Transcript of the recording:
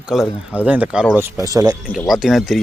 கலருங்க. அதுதான் இந்த காரோட ஸ்பெஷலே. இங்கே பார்த்தீங்கன்னா தெரியும்.